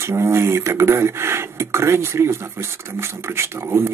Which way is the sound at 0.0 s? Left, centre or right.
Right.